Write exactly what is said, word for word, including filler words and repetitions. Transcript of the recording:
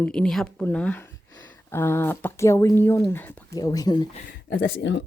Inihap ko na. Uh, pakyawin yun. Pakyawin. At as in,